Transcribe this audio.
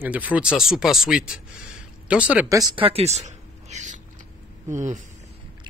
And the fruits are super sweet. Those are the best kakis.